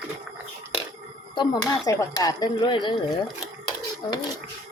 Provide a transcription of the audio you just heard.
ต้มมาม่าใส่ผักกาดได้ด้วยเลยเหรอ เออ